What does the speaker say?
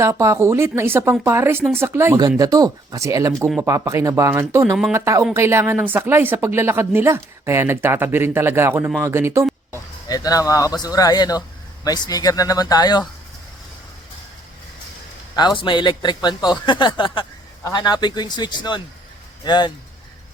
Pa ako ulit ng isa pang pares ng saklay. Maganda to kasi alam kong mapapakinabangan to ng mga taong kailangan ng saklay sa paglalakad nila. Kaya nagtatabi rin talaga ako ng mga ganito. Eto na mga kabasura, ayan oh. May speaker na naman tayo. Tapos may electric fan po. Hahanapin ko yung switch nun. Ayan.